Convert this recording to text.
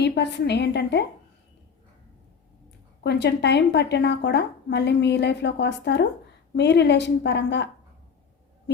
ఈ పర్సన్ ఏంటంటే కొంచెం టైం పట్టినా కూడా మళ్ళీ మీ లైఫ్లోకి వస్తారు. మీ రిలేషన్ పరంగా.